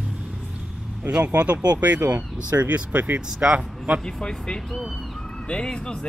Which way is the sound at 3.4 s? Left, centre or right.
Right.